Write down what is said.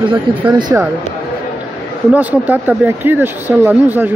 Aqui diferenciada. O nosso contato tá bem aqui, deixa o celular nos ajudar.